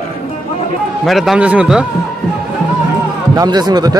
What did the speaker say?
ভাইটার দাম যাচ্ছে কত? দাম যাচ্ছে কত?